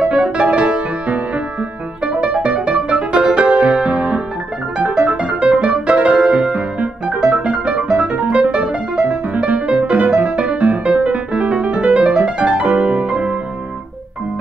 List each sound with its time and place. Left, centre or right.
0.2 s music: right